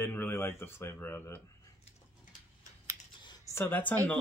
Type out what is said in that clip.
Didn't really like the flavor of it. So that's a